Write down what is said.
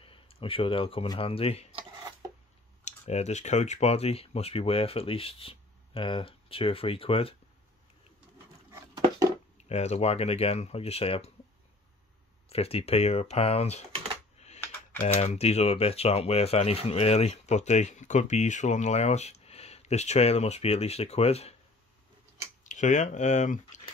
I'm sure they'll come in handy. This coach body must be worth at least 2 or 3 quid. The wagon again, like you say, 50p or a pound. These other bits aren't worth anything really, but they could be useful on the layout. This trailer must be at least a quid. So yeah,